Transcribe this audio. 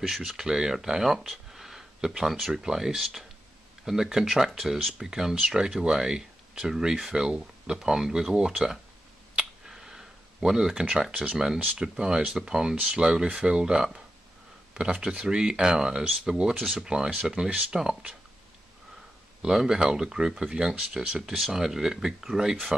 Rubbish was cleared out, the plants replaced, and the contractors began straight away to refill the pond with water. One of the contractors' men stood by as the pond slowly filled up, but after 3 hours the water supply suddenly stopped. Lo and behold, a group of youngsters had decided it'd be great fun.